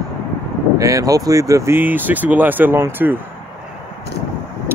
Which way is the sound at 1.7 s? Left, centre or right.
Right.